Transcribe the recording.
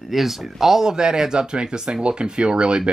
All of that adds up to make this thing look and feel really big.